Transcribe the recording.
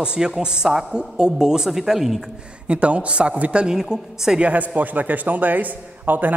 Associa com saco ou bolsa vitelínica. Então, saco vitelínico seria a resposta da questão 10, alternativa.